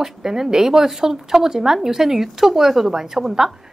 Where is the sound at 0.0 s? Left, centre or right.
Centre.